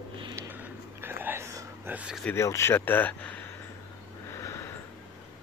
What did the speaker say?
Look at this. That's 60 the old shed there.